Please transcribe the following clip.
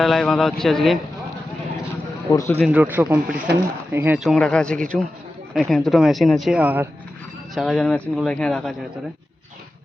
লাই বাঁধা হচ্ছে আজকে, পরশু দিন road show competition. এখানে চোঙ রাখা আছে কিছু, এখানে দুটো মেশিন আছে, আর 4000 মেশিনগুলো এখানে রাখা আছে ভেতরে।